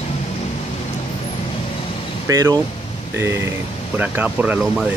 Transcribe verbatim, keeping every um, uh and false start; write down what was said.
Pero eh, por acá, por la loma de